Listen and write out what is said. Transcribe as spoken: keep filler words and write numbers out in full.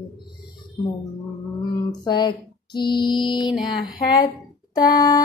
മുൻഫക്കീന ഹത്താ.